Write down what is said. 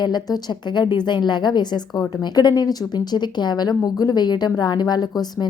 వేళ్లతో చక్కగా డిజైన్ లాగా వేసేసుకోవటమే. ఇక్కడ నేను చూపించేది కేవలం ముగ్గులు వేయటం రాని వాళ్ళ కోసమే.